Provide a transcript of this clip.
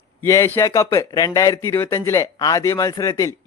Asia cup 2025-ലെ ആദ്യ മത്സരത്തിൽ.